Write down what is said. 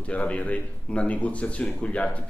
Poter avere una negoziazione con gli altri.